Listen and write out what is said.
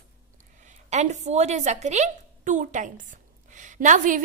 And 4 is occurring 2 times. Now we